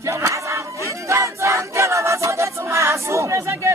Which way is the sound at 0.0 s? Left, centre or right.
Right.